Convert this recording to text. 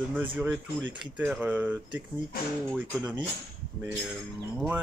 Mesurer tous les critères technico-économiques, mais moins.